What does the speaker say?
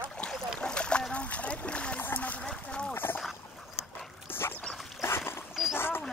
Et noh, retriiverid on nagu vette loodud. See sa rahuneb.